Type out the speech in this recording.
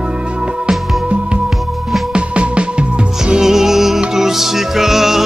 Juntos ficamos.